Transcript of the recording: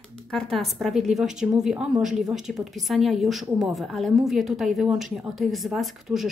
Karta Sprawiedliwości mówi o możliwości podpisania już umowy, ale mówię tutaj wyłącznie o tych z Was, którzy